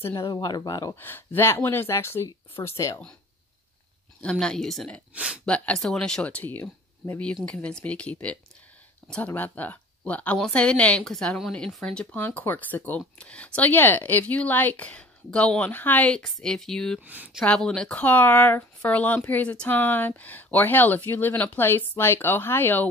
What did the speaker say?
Another water bottle. That one is actually for sale. I'm not using it, but I still want to show it to you. Maybe you can convince me to keep it. I'm talking about the, well, I won't say the name because I don't want to infringe upon Corkcicle. So yeah, if you like go on hikes, if you travel in a car for long periods of time, or hell, if you live in a place like Ohio